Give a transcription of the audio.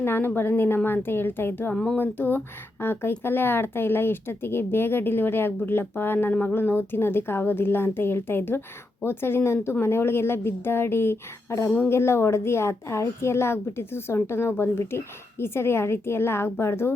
ನಾನು ಬರಂದಿನಮ್ಮ ಅಂತ ಹೇಳ್ತಾಯಿದ್ರು. ಅಮ್ಮಂಗಂತೂ ಕೈಕಾಲೇ ಆಡ್ತಾಯಿಲ್ಲ, ಎಷ್ಟೊತ್ತಿಗೆ ಬೇಗ ಡೆಲಿವರಿ ಆಗಿಬಿಡ್ಲಪ್ಪ, ನನ್ನ ಮಗಳು ನೋವು ತಿನ್ನೋದಕ್ಕೆ ಆಗೋದಿಲ್ಲ ಅಂತ ಹೇಳ್ತಾಯಿದ್ರು. ಹೋದ ಸರಿನಂತೂ ಮನೆಯೊಳಗೆಲ್ಲ ಬಿದ್ದಾಡಿ ರಂಗಂಗೆಲ್ಲ ಹೊಡೆದು ಆ ರೀತಿ ಎಲ್ಲ ಆಗಿಬಿಟ್ಟಿತ್ತು, ಸೊಂಟ ನೋವು ಬಂದ್ಬಿಟ್ಟು. ಈ ಸರಿ ಆ ರೀತಿ ಎಲ್ಲ ಆಗಬಾರ್ದು.